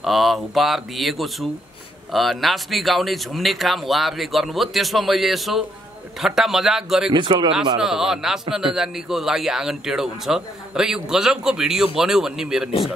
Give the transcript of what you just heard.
उपहार दिएको छु। नाच्ने गाउने झुम्ने काम उहाँहरूले गर्नुभयो, त्यसमा मैले यसो ठट्टा मजाक गरेको, नाच्न नजान्नेको लागि आँगन टेढो हुन्छ र यो गजबको भिडियो बन्यो भन्ने मेरो निष्कर्ष।